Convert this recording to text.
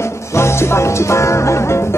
Bate, bate, bate.